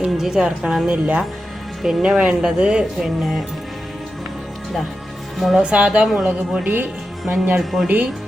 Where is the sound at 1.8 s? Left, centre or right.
Centre.